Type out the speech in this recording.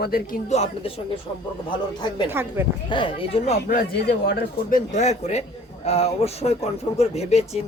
আমাদের কিন্তু আপনাদের সঙ্গে সম্পর্ক ভালো থাকবে না। থাকবে না। হ্যাঁ, এই জন্য আপনারা যে যে অর্ডার করবেন দয়া করে অবশ্যই কনফার্ম করে ভেবে চিন্তে।